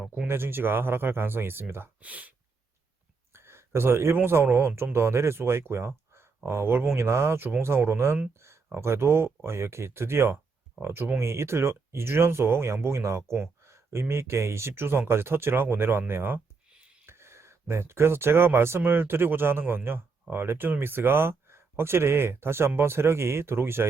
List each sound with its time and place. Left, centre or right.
0.3 s speech: right
3.3 s speech: right
6.1 s a sound: right
6.9 s speech: right